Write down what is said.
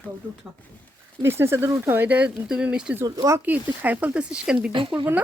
উঠাও, বিছনা চাদর উঠাও। এটা তুমি মিষ্টি জোর ও কি তুই খাই ফেলতেছিস কেন? ভিডিও করবো না।